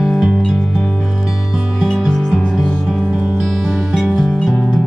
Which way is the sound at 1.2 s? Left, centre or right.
Centre.